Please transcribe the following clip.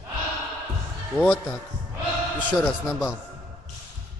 Вот так. Еще раз на балл.